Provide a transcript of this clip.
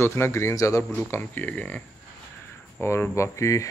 जो थे ना ग्रीन ज़्यादा, ब्लू कम किए गए हैं। और बाकी।